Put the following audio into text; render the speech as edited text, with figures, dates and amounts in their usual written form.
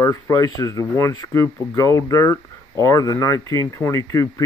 First place is the one scoop of gold dirt or the 1922